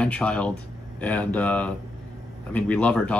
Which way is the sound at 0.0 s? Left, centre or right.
Centre.